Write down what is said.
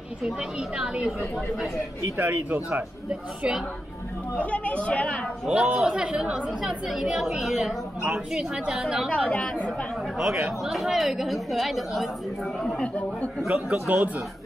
以前在意大利学做菜。意大利做菜。对，学。我去那边学啦。他做菜很好吃，下次一定要去宜兰，去他家，然后到我家吃饭。 OK。然后他有一个很可爱的儿子。狗子。